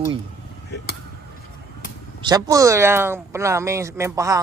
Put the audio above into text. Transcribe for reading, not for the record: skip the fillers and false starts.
Siapa yang pernah main Pahang?